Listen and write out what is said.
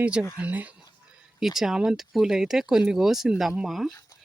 చూడండి, ఈ చామంతి పూలు అయితే కొన్ని కోసింది అమ్మ.